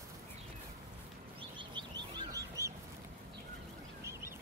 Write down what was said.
(no speech)